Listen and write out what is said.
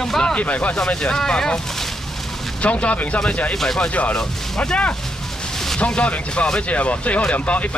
来100块上面写100块，葱抓饼上面写100块就好了。葱抓饼一包要吃无？最后两包100。